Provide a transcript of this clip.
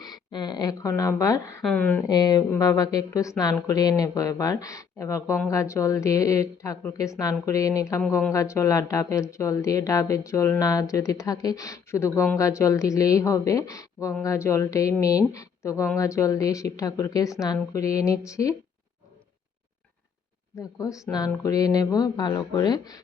এখন আবার বাবাকে একটু স্নান করিয়ে নেব। এবার এবার গঙ্গা জল দিয়ে ঠাকুরকে স্নান করিয়ে নিলাম, গঙ্গা জল আর ডাবের জল দিয়ে। ডাবের জল না যদি থাকে শুধু গঙ্গা জল দিলেই হবে, গঙ্গা জলটাই মেইন। তো গঙ্গা জল দিয়ে শিব ঠাকুরকে স্নান করিয়ে নিচ্ছি। দেখো স্নান করিয়ে নেব ভালো করে।